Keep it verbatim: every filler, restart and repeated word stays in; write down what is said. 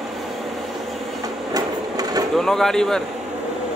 दोनों गाड़ी बर।